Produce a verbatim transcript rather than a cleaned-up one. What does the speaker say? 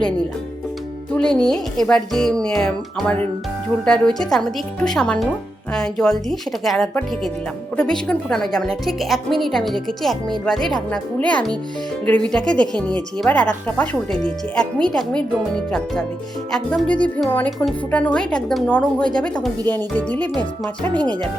নিলাম। তুলে নিয়ে এবার যে আমার ঝোলটা রয়েছে তার মধ্যে একটু সামান্য জল দিয়ে সেটাকে আর একবার ঢেকে দিলাম। ওটা বেশিক্ষণ ফুটানো যাবে না, ঠিক এক মিনিট আমি রেখেছি। এক মিনিট বাদে ঢাকনা খুলে আমি গ্রেভিটাকে দেখে নিয়েছি। এবার আর একটা পাশ উল্টে দিয়েছি। এক মিনিট এক মিনিট দু মিনিট রাখতে হবে। একদম যদি অনেকক্ষণ ফুটানো হয় এটা একদম নরম হয়ে যাবে, তখন বিরিয়ানিতে দিলে মাছটা ভেঙে যাবে।